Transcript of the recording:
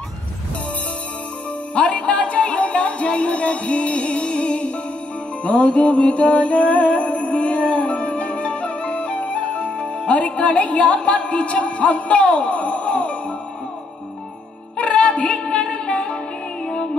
আরে না যাইও না যাইও রাধে কদম তলা দিয়া, আরে কানাইয়া পাতিছ ফান্দ রাধিকার।